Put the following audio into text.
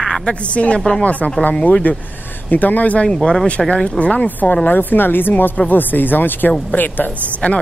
Nada que sim, é promoção, pelo amor de Deus. Então nós vamos embora, vamos chegar lá no fora, lá eu finalizo e mostro pra vocês aonde que é o Bretas. É nóis.